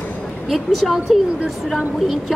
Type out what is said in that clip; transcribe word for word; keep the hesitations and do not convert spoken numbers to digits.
yetmiş altı yıldır süren bu inkar